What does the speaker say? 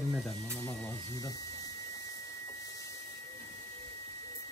Nə dərmanlamaq lazımdır.